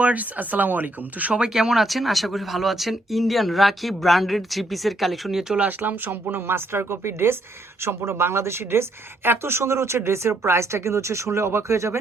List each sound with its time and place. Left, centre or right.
0.0 s speech: right
1.3 s speech: centre
5.5 s speech: right